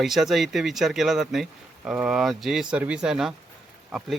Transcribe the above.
पैशाचा इथे विचार केला जात नाही. जे सर्व्हिस आहे ना आपली.